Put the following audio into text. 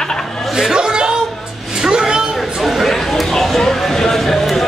2-0! 2-0!